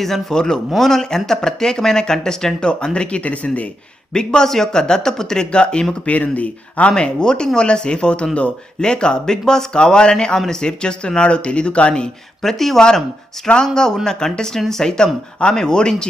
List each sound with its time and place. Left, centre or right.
0.3 s speech: centre
6.0 s speech: left
6.9 s speech: left
12.4 s speech: centre
13.5 s speech: centre